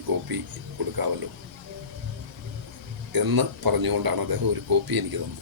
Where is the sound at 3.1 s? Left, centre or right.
Right.